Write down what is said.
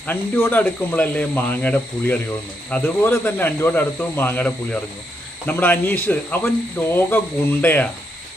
അണ്ടിയോട് അടുക്കുമ്പോഴല്ലേ മാങ്ങയുടെ പുളി അറിയുള്ളൂ. അതുപോലെ തന്നെ അണ്ടിയോട് അടുത്തും മാങ്ങയുടെ പുളി അറിഞ്ഞു. നമ്മുടെ അനീഷ് അവൻ ലോക ഗുണ്ടയാ.